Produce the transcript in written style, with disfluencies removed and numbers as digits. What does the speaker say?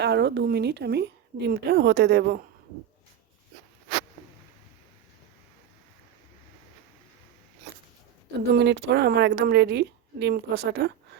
আরও 2 মিনিট আমি ডিমটা হতে দেব। তো 2 মিনিট পর আমার একদম রেডি ডিম কষাটা।